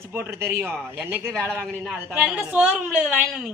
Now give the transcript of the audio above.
போட்டு தெரியும். என்னைக்கு வேலை வாங்கினீங்கன்னா அதுக்காக. எந்த ஷோரூம்ல இது வாங்கினு?